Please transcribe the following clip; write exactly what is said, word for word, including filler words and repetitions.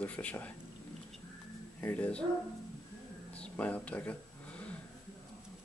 Fisheye. Here it is. It's my Opteka.